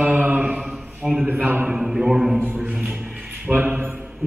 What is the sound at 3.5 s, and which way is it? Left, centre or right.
Speech, right.